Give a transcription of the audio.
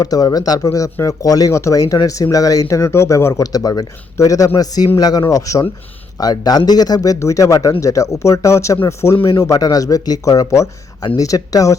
করতে পারবেন। তারপর কিন্তু আপনারা কলিং অথবা ইন্টারনেট সিম লাগালে ইন্টারনেটও ব্যবহার করতে পারবেন। তো এটাতে আপনার সিম লাগানোর অপশন। আর ডান দিকে থাকবে দুইটা বাটন, যেটা উপরটা হচ্ছে আপনার ফুল মেনু বাটন আসবে ক্লিক করার পর, আর নিচেরটা হচ্ছে।